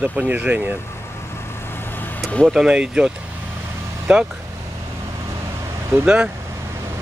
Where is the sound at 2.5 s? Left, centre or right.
Centre.